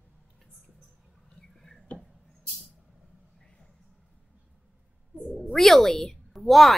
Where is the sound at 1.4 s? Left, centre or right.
Centre.